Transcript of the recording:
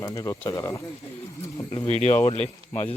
आणि रोजचा करायला. आपले व्हिडिओ आवडले माझे.